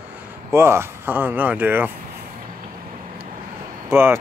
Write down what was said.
Well, I don't know, dude. But.